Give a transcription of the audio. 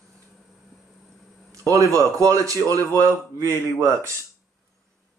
Olive oil, quality olive oil really works.